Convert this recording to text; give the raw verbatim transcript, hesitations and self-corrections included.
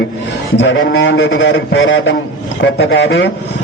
జగన్మోహన్ రెడ్డి గారికి పోరాటం కొత్త కాదు.